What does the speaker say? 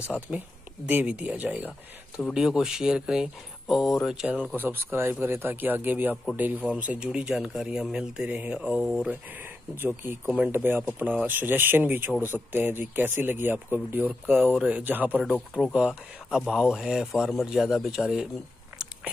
साथ में दे भी दिया जाएगा। तो वीडियो को शेयर करें और चैनल को सब्सक्राइब करें ताकि आगे भी आपको डेयरी फार्म से जुड़ी जानकारियां मिलते रहें। और जो कि कमेंट में आप अपना सजेशन भी छोड़ सकते हैं जी कैसी लगी आपको वीडियो। और जहां पर डॉक्टरों का अभाव है, फार्मर ज़्यादा बेचारे।